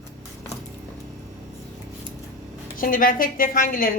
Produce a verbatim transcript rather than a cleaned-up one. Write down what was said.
Şimdi ben tek tek hangilerini